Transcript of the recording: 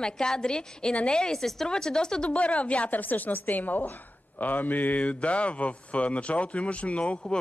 Кадри и на нея и се струва, че доста добър вятър всъщност е имало. Ами да, в началото имаше много хубав.